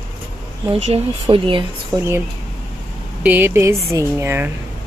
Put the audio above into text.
Um monte de folhinha, folhinha bebezinha.